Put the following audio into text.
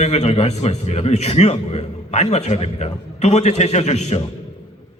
저희가 할 수가 있습니다. 굉장히 중요한 거예요. 많이 맞춰야 됩니다. 두 번째 제시해 주시죠.